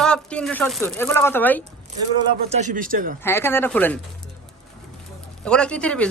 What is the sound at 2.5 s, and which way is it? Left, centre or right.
Speech, right.